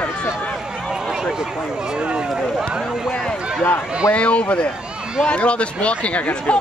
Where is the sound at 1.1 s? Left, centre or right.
Centre.